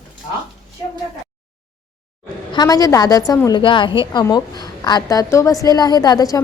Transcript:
हा माझ्या दादाचा मुलगा आहे अमोक. आता तो बसलेला आहे दादाच्या.